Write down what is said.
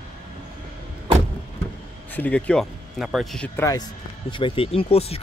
Se liga aqui, ó, na parte de trás a gente vai ter encosto de